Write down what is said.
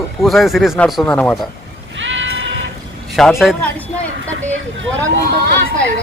పూస సిరీస్ నడుస్తుంది అనమాట. షార్ట్స్ అయితే ఎంత ఘోరంగా ఉంటుందో తెలుసా?